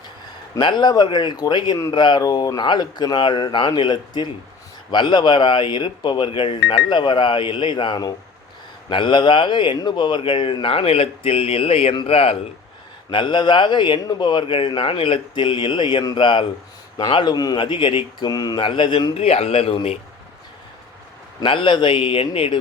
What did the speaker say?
நல்லவர்கள் குறைகின்றாரோ நாளுக்கு நாள் நானிலத்தில், வல்லவராய் இருப்பவர்கள் நல்லவராய் இல்லைதானோ. நல்லதாக எண்ணுபவர்கள் நானிலத்தில் இல்லை என்றால், நல்லதாக எண்ணுபவர்கள் நானிலத்தில் இல்லை என்றால், நாளும் அதிகரிக்கும் நல்லதின்றி அல்லலுமே. நல்லதை எண்ணிடு.